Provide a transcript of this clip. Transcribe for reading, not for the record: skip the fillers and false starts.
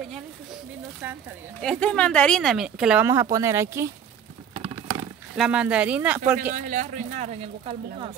Esta es mandarina, miren, que la vamos a poner aquí. La mandarina, porque no se le va a arruinar en el guacal mojado.